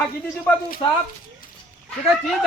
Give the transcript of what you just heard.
નાખી દીધી બધું સાફ. કે.